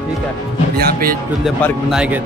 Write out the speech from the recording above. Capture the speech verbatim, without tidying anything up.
ठीक है। और यहाँ पे झूले पार्क बनाए गए।